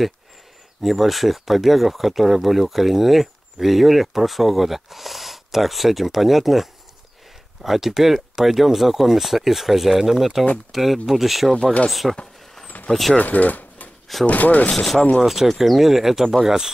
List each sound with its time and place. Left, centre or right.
0.8 s speech: centre
12.7 s vehicle: left
13.2 s speech: left
15.0 s speech: left
15.2 s speech: centre